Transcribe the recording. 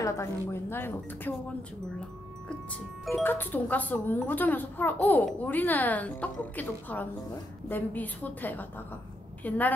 날라다니는 거 옛날에는 어떻게 먹었는지 몰라. 그치? 피카츄 돈가스 문구점에서 팔아. 오! 우리는 떡볶이도 팔았는걸? 냄비 소태 가다가. 옛날에.